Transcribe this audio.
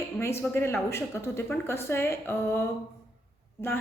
Mess वगैरे लावू शकत होते, पण कसं आहे.